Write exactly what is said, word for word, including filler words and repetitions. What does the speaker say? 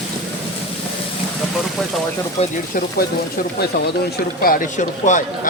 शंभर रुपये, सव्वाशे रुपये, दीडशे रुपये, दोनशे रुपये, सव्वा दोनशे रुपये, अडीचशे रुपये.